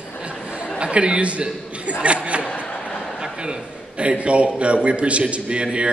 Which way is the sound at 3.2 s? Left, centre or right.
Right.